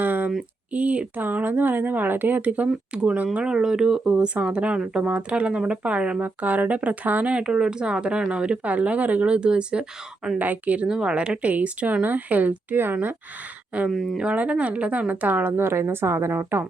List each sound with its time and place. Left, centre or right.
0.0 s a sound: right
0.7 s speech: right
3.3 s speech: centre
7.3 s speech: centre
10.3 s speech: right
10.8 s speech: centre; by 13.1 s right
13.9 s speech: centre
14.2 s speech: right